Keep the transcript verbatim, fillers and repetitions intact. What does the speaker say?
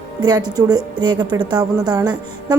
Gratitude രേഖപ്പെടുത്താവുന്നതാണ്.